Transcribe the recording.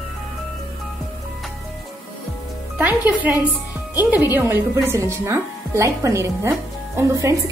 Thank you friends. இந்த video உங்களுக்கு பிடிச்சிருந்துச்சுன்னா லைக் பண்ணிருங்க. உங்க ஃப்ரெண்ட்ஸுக்கு.